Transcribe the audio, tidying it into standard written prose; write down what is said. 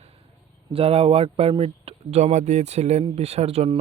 যারা work permit জমা দিয়েছিলেন ভিসার জন্য।